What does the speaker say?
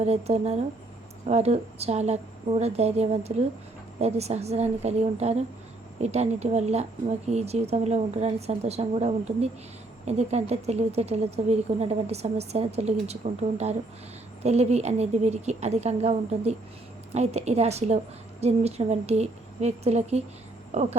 ఎవరైతే ఉన్నారో వారు చాలా కూడా ధైర్యవంతులు, ధైర్య సాహసాన్ని కలిగి ఉంటారు. వీటన్నిటి వల్ల మాకు ఈ జీవితంలో ఉండడానికి సంతోషం కూడా ఉంటుంది. ఎందుకంటే తెలివితేటలతో వీరికి ఉన్నటువంటి సమస్యను తొలగించుకుంటూ ఉంటారు. తెలివి అనేది వీరికి అధికంగా ఉంటుంది. అయితే ఈ రాశిలో జన్మించినటువంటి వ్యక్తులకి ఒక